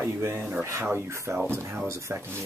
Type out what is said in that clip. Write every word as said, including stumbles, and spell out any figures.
You in or how you felt and how it was affecting you.